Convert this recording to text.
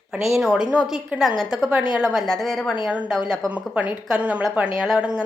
പണി ഞാൻ ഓടി നോക്കി നിൽക്കുന്നുണ്ട്. അങ്ങനത്തെ ഒക്കെ പണികളാവും, അല്ലാതെ വേറെ പണികളുണ്ടാവില്ല. അപ്പം നമുക്ക് പണിയെടുക്കാനും നമ്മളെ പണികളവിടെ ഇങ്ങനെ.